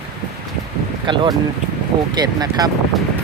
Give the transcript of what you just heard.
กะลนภูเก็ตนะครับ